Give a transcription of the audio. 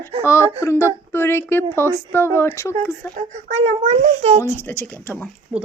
Aa, fırında börek ve pasta var. Çok güzel. Anne bana geç. Onun için de çekeyim, tamam. Bu da.